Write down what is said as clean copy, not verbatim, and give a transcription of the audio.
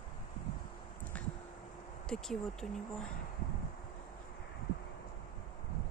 Такие вот у него.